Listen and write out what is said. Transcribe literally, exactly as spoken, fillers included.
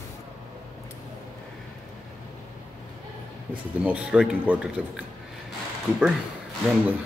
This is the most striking portrait of Cooper, done with